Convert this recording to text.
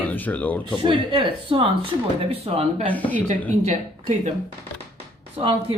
Şöyle orta boy. Şöyle evet, soğan şu boyda bir soğanı ben iyice ince kıydım. Soğan.